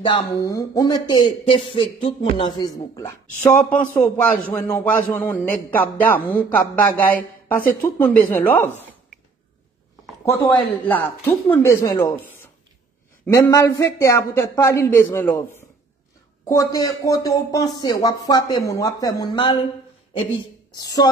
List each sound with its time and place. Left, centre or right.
0.0 s speech: centre
10.2 s speech: centre
13.3 s speech: centre
16.4 s speech: centre
21.0 s speech: centre